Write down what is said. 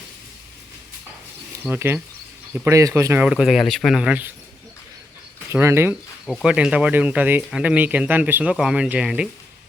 Okay, ఇప్పుడే తీసుకొచ్చిన కాబట్టి కొద్దిగా అలసిపోయినా ఫ్రెండ్స్. చూడండి, ఒక్కటి ఎంత పడి ఉంటుంది అంటే మీకు ఎంత అనిపిస్తుందో కామెంట్ చేయండి.